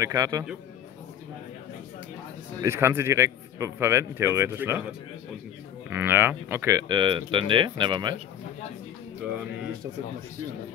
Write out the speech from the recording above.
Eine Karte? Ich kann sie direkt verwenden, theoretisch, ne? Hat unten. Ja, okay. Dann nee, never mind. Dann.